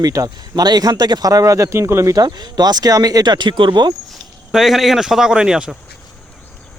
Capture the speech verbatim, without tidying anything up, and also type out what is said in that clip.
Metre, মানে এখান থেকে ফারাবি বাজার তিন কিলোমিটার। তো আজকে আমি এটা ঠিক করব। তো এখানে এখানে সদা করে নিয়ে আসো।